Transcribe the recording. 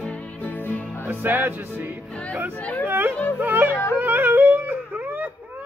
A Sadducee.